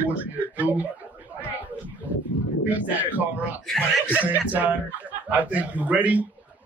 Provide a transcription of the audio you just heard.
What you need to do. Beat that car up, but at the same time, I think you're ready.